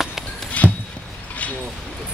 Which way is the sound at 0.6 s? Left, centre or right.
Left.